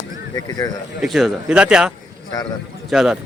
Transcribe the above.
41,000. 100,000. हे जाते हा? 4,000. 4 दात.